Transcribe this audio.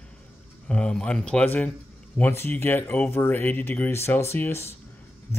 Unpleasant. Once you get over 80 degrees Celsius,